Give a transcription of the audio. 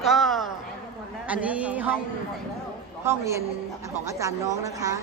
ก็ อันนี้ห้องเรียนของอาจารย์น้องนะคะ